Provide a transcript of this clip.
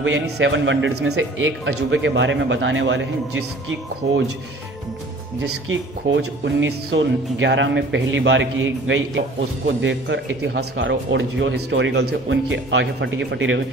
यानी 7 वंडर्स में से एक अजूबे के बारे में बताने वाले हैं जिसकी खोज 1911 में पहली बार की गई। उसको देखकर इतिहासकारों और जियो हिस्टोरिकल से उनकी आंखें फटी की फटी रह गई।